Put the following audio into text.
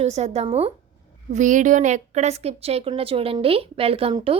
చూసేద్దాము. వీడియోని ఎక్కడ స్కిప్ చేయకుండా చూడండి. Welcome to